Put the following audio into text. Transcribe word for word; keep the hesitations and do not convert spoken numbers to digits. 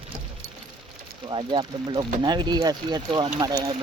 તો આજે આપણે બ્લોગ બનાવી રહ્યા છીએ. તો અમારે.